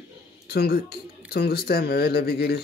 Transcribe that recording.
Tungsten öyle bir giriş.